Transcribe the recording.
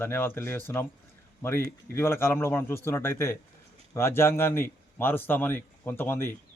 ధన్యవాదాలు తెలియజేస్తున్నాం. మరి ఇటీవల కాలంలో మనం చూస్తున్నట్టయితే రాజ్యాంగాన్ని మారుస్తామని కొంతమంది